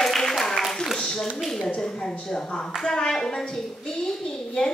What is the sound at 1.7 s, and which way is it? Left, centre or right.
A woman's voice, centre.